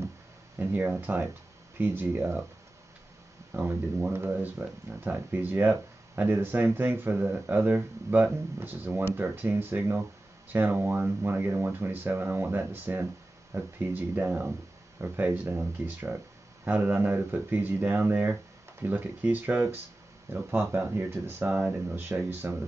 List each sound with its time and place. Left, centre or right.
0.6 s speech: right
3.5 s speech: right
21.5 s speech: centre
21.8 s speech: right